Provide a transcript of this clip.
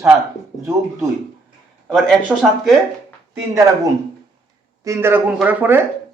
7 যোগ 2। এবার 107কে 3 দ্বারা গুণ, 3 দ্বারা গুণ করার পরে।